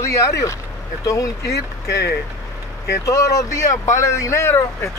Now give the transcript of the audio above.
Diario. Esto es un Jeep que todos los días vale dinero. Esto